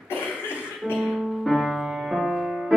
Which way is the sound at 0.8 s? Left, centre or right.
Right.